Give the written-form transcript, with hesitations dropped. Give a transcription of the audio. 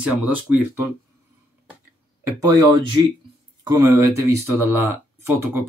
Siamo da Squirtle. E poi oggi, come avete visto dalla fotocopia.